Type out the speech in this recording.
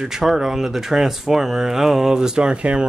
Chart onto the transformer. I don't know if this darn camera